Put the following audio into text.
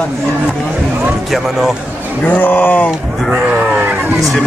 Mi chiamano Grow. Grow. Insieme.